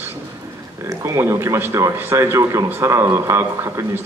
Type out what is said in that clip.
今後におきましては、被災状況のさらなる把握確認。